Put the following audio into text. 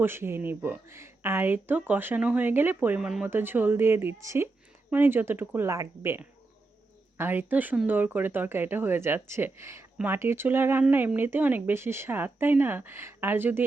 কষিয়ে নিব। আর এই তো কষানো হয়ে গেলে পরিমাণ মতো ঝোল দিয়ে দিচ্ছি, মানে যতটুকু লাগবে। আর এই তো সুন্দর করে তরকারিটা হয়ে যাচ্ছে। মাটির চুলার রান্না এমনিতে অনেক বেশি স্বাদ, তাই না? আর যদি